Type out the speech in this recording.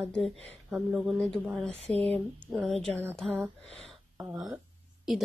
हम लोगों ने दोबारा से जाना था। इधर।